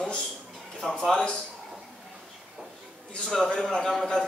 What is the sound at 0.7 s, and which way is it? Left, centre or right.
Speech, centre.